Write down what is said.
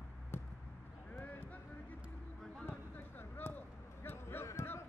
Evet, bak hareketleri buldunuz arkadaşlar. Bravo. Yap, yap, yap.